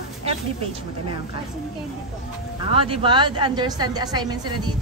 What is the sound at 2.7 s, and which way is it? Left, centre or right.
A woman's voice, centre.